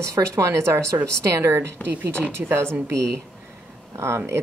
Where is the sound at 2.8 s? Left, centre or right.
Right.